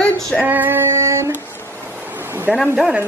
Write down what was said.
And then I'm done. And